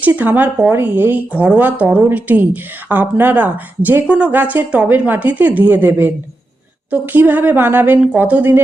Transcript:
থামার পরই এই ঘরোয়া তরলটি আপনারা যে কোনো গাছের টবের মাটিতে দিয়ে দেবেন। তো কিভাবে বানাবেন, কতদিনের